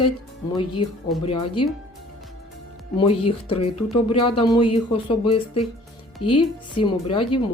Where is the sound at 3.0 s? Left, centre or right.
Left.